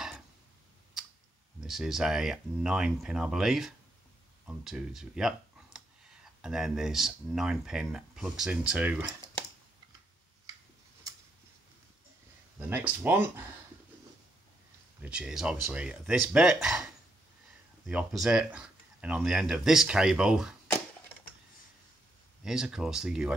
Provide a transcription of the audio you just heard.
This is a 9-pin, I believe. 1, 2, 3, yep. And then this 9-pin plugs into the next one, which is obviously this bit, the opposite. And on the end of this cable is, of course, the